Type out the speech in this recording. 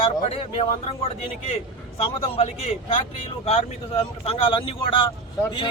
ఏర్పడి మేమందరం కూడా దీనికి సమ్మతం పలికి ఫ్యాక్టరీలు, కార్మిక సంఘాలన్నీ కూడా.